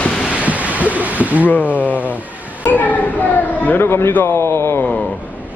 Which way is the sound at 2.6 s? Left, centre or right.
Left.